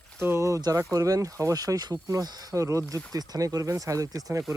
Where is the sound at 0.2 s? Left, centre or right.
Right.